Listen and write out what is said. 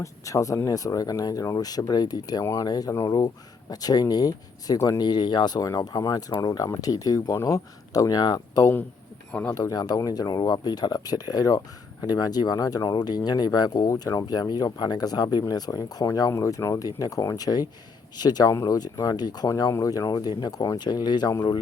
62ဆိုတဲ့ဂဏန်းကျွန်တော်တို့ရှစ်ပရိတ်ဒီတင်သွားတယ်ကျွန်တော်တို့အချိန်ကြီးစေကွက်နီးတွေရဆိုရင်တော့ဘာမှကျွန်တော်တို့ဒါမထိသေးဘူးပေါ့နော်3 3ပေါ့နော်3 3နဲ့ကျွန်တော်တို့ကပေးထားတာဖြစ်တယ်အဲ့တော့ဒီမှာကြည့်ပါနော်ကျွန်တော်တို့ဒီညနေဘက်ကိုကျွန်တော်ပြန်ပြီးတော့ဘာနဲ့ကစားပေးမလဲဆိုရင်ခွန်ချောင်းမလို့ကျွန်တော်တို့ဒီနှစ်ခွန်ချိန်ရှစ်ချောင်းမလို့ကျွန်တော်ဒီခွန်ချောင်းမလို့ကျွန်တော်တို့ဒီနှစ်ခွန်ချိန်လေးချောင်းမလို့။